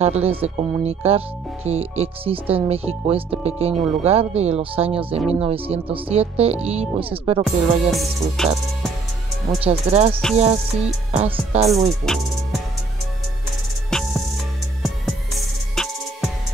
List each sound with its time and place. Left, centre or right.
0.0 s speech: right
7.4 s music: centre
9.6 s speech: right
13.8 s music: centre
15.7 s music: centre